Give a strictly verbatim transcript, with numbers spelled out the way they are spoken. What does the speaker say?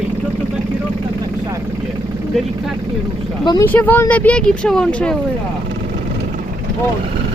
Co to za kierowca tak szarpie? Delikatnie rusza. Bo mi się wolne biegi przełączyły. Kierowca. O,